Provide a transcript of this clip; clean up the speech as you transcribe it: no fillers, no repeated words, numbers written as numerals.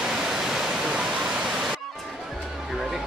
You ready?